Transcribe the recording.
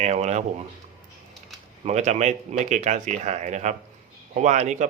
L นะครับผม มันก็จะไม่เกิดการเสียหายนะครับ เพราะว่าอันนี้ก็